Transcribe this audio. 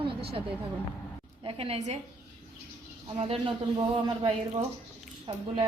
আমাদের সাথেই থাকুন। দেখেন এই যে আমাদের নতুন বউ, আমার ভাইয়ের বউ, সবগুলো।